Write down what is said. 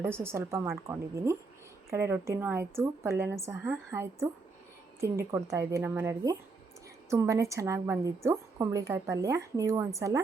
So ಸ್ವಲ್ಪ ಮಾಡ್ಕೊಂಡಿದ್ದೀನಿ. ಈ ಕಡೆ ರೊಟ್ಟಿನೂ ಆಯಿತು, ಪಲ್ಯನೂ ಸಹ ಆಯಿತು. ತಿಂಡಿ ಕೊಡ್ತಾಯಿದ್ದೆ ನಮ್ಮ ಮನೆಯವ್ರಿಗೆ. ತುಂಬಾ ಚೆನ್ನಾಗಿ ಬಂದಿತ್ತು ಕುಂಬಳಕಾಯಿ ಪಲ್ಯ. ನೀವು ಒಂದು ಸಲ.